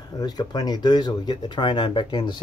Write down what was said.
It's got plenty of diesel to get the train home back down to